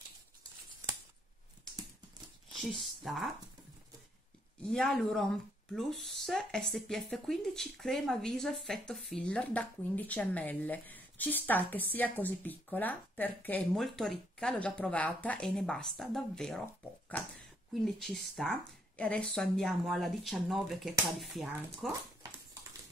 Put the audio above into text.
Ci sta. Hyaluron Plus SPF 15 crema viso effetto filler da 15 ml. Ci sta che sia così piccola perché è molto ricca, l'ho già provata e ne basta davvero poca, quindi ci sta. E adesso andiamo alla 19 che è qua di fianco.